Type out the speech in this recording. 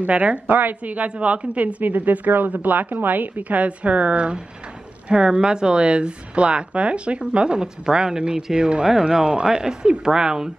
Better. All right, so you guys have all convinced me that this girl is a black and white because her muzzle is black, but actually her muzzle looks brown to me too. I don't know. I see brown.